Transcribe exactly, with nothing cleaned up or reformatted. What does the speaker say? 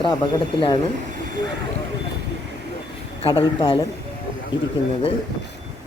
അപകടത്തിലാണ് കടൽപ്പാലം ഇരിക്കുന്നത്.